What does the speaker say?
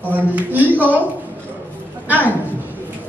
Or the EO and.